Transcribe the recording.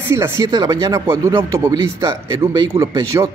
Casi las 7 de la mañana cuando un automovilista en un vehículo Peugeot